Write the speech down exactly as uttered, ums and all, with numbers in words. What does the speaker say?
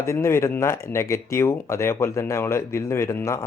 അതിൽ നിന്ന് വരുന്ന നെഗറ്റീവും അതേപോലെ തന്നെ നമ്മൾ ഇതിൽ നിന്ന് വരുന്ന.